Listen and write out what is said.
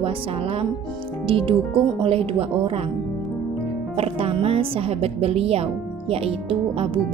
Didukung oleh dua orang. Pertama, sahabat beliau, yaitu Abu